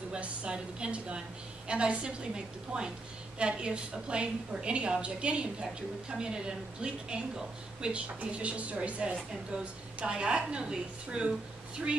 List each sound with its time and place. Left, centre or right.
0.1 s a woman's voice: right